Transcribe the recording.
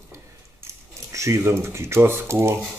Trzi ząbki czosnku.